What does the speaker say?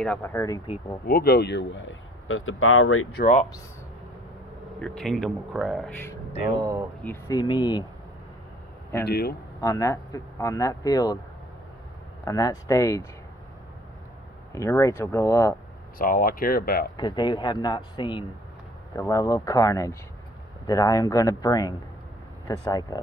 Off of hurting people. We'll go your way. But if the buy rate drops, your kingdom will crash. Deal? Oh, you see me. You deal? On that field, on that stage, and your rates will go up. That's all I care about. Because they have not seen the level of carnage that I am going to bring to Psycho.